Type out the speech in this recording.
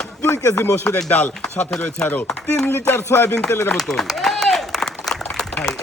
2 KG মসুরের ডাল, সাথে রয়েছে আরো 3 লিটার সয়াবিন তেলের বোতল। ভাই।